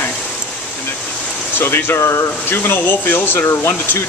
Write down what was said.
So these are juvenile wolf eels that are 1 to 2